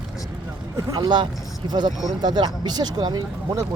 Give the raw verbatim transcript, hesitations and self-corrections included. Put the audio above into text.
আল্লাহ হিফাজত করুন তাদের। বিশেষ করে আমি মনে করি।